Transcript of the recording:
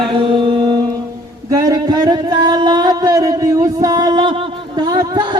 घर खर्चाला दर दिवसाला 10चा.